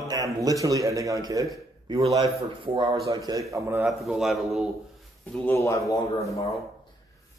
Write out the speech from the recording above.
I'm literally ending on Kick. We were live for 4 hours on Kick. I'm gonna have to go live a little, we'll do a little live longer on tomorrow.